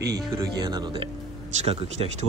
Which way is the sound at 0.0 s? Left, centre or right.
Centre.